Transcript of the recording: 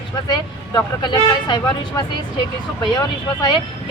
विश्वास आहे, डॉक्टर कल्याण काळे साहेबावर विश्वास आहे, शेख युसुफ भैयावर विश्वास आहे.